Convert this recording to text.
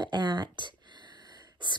At